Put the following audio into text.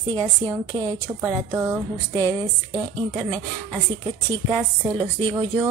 Investigación que he hecho para todos ustedes en internet. Así que, chicas, se los digo yo.